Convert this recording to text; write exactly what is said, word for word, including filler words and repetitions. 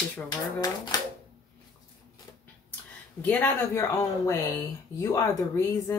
Fish for Virgo. Get out of your own way. You are the reason.